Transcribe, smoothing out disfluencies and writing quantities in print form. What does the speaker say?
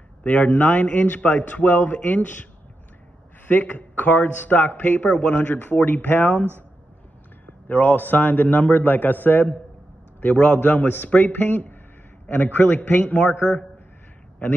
They are 9-inch by 12-inch thick cardstock paper, 140 pounds. They're all signed and numbered, like I said. They were all done with spray paint and acrylic paint marker. And